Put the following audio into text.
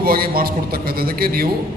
ಮಾಡಿಸ್ಕೊಡ್ತಕ್ಕಂಥದ್ದಕ್ಕೆ ನೀವು.